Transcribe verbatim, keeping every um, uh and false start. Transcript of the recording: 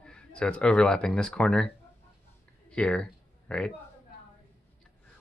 So it's overlapping this corner here, right?